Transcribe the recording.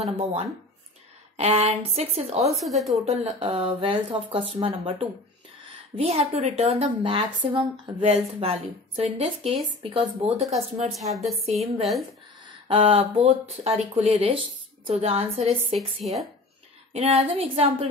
Number 1, and 6 is also the total wealth of customer number 2. We have to return the maximum wealth value. So in this case, because both the customers have the same wealth, both are equally rich, so the answer is 6 here. In another example,